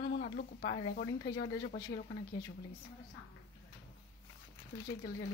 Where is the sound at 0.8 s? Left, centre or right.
Left.